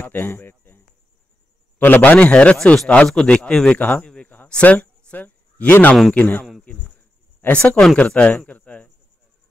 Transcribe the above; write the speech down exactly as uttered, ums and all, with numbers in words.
हैं। तलबा ने हैरत से उस्ताद को देखते हुए कहा, सर ये नामुमकिन है, ऐसा कौन करता है?